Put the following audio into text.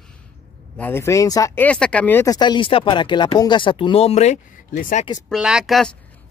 La defensa. Esta camioneta está lista para que la pongas a tu nombre, le saques placas.